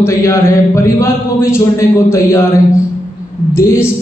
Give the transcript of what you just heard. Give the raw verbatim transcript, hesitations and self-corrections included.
तैयार है, परिवार को भी छोड़ने को तैयार है, देश।